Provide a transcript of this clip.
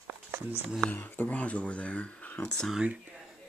There's the garage over there, outside.